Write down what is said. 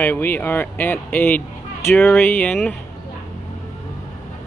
We are at a durian.